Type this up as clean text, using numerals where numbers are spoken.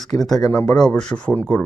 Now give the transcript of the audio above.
স্ক্রিনে থাকা নাম্বারে অবশ্যই ফোন করবেন।